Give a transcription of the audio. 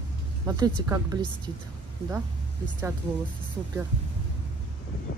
Смотрите, как блестит, да? Блестят волосы, супер.